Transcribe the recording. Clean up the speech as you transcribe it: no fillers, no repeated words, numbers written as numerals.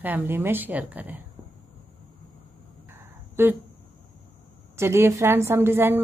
Family में share करें। तो चलिए फ्रेंड्स, हम डिज़ाइन।